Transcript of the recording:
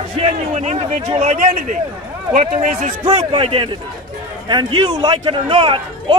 Genuine individual identity. What there is is group identity. And you, like it or not,